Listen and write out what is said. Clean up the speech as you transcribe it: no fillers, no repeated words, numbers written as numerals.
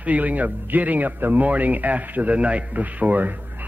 Feeling of getting up the morning after the night before.